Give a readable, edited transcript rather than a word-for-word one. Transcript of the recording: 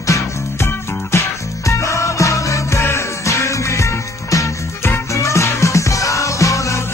Come on and dance with me. I wanna.